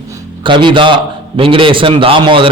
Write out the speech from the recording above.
Kavitha, Venkatesan, Damodaran.